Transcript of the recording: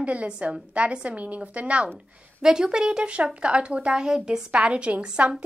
Vandalism, that is the meaning of the noun. Vituperative शब्द का अर्थ होता है disparaging.